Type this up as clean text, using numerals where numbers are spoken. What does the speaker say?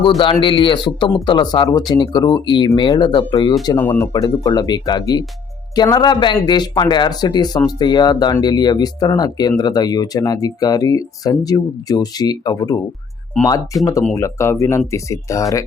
ಹಾಗೂ ದಾಂಡೇಲಿಯ ಸುತ್ತಮುತ್ತಲ ಸಾರ್ವಜನಿಕರು ಈ ಮೇಳದ ಪ್ರಯೋಜನವನ್ನು ಪಡೆದುಕೊಳ್ಳಬೇಕಾಗಿ ಕೆನರಾ ಬ್ಯಾಂಕ್ ದೇಶಪಾಂಡೆ ಆರ್ಸೆಟಿ ಸಂಸ್ಥೆಯ ದಾಂಡೇಲಿಯ ವಿಸ್ತರಣಾ ಕೇಂದ್ರದ ಯೋಜನಾಧಿಕಾರಿ ಸಂಜೀವ್ ಜೋಶಿ ಅವರು ಮಾಧ್ಯಮದ ಮೂಲಕ ವಿನಂತಿಸಿದ್ದಾರೆ.